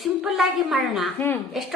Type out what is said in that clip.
Simple ಆಗಿ ಮಾಡೋಣ. ಎಷ್ಟು.